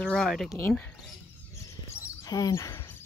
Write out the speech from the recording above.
The road again, and